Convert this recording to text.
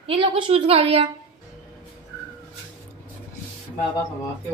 हे लोक शूज घालूया. बाबा बाबा.